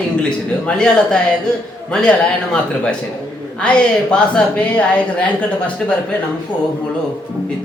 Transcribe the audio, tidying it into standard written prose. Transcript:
English, Malayala ತಾಯಾಗ Malayala ಆಯನ ಮಾತೃಭಾಷೆ. ಆಯೆ ಪಾಸಾಪೆ, ಆಯಗ ರ್ಯಾಂಕ್ ಫಸ್ಟ್ ಬರ್ಪೆ ನಮಕು ಮೂಲು.